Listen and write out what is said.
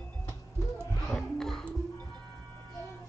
Peck.